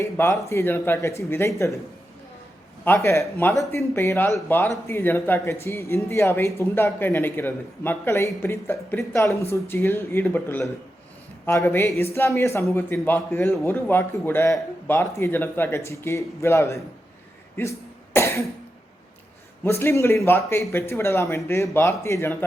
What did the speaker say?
பாரதிய ஜனதா கட்சி விதைத்தது. ஆக மதத்தின் பெயரால் பாரதிய ஜனதா கட்சி இந்தியாவை துண்டாக்க நினைக்கிறது. மக்களை பிரித்தாளும் சூழ்ச்சியில் ஈடுபட்டுள்ளது. ஆகவே இஸ்லாமிய சமூகத்தின் வாக்குகள் ஒரு வாக்கு கூட பாரதிய ஜனதா கட்சிக்கு விழாது. முஸ்லிம்களின் வாக்கை பெற்றுவிடலாம் என்று பாரதிய ஜனதா.